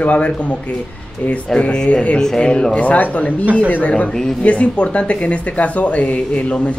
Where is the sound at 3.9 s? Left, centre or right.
Centre.